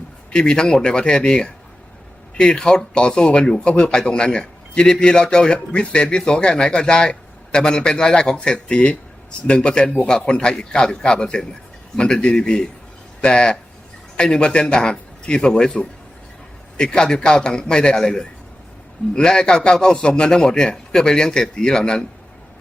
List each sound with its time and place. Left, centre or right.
0.3 s a man's voice: centre